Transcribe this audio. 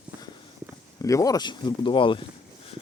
Ліворуч збудували.